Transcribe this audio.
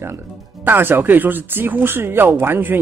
这样子，大小可以说是几乎是要完全。